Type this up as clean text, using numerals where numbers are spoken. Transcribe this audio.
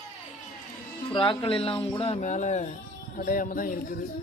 புறாக்கள் எல்லாம் கூட மேலே அடையாமல் தான் இருக்குது.